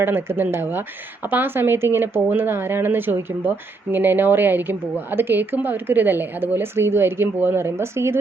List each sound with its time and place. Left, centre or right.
0.0 s a woman's voice: right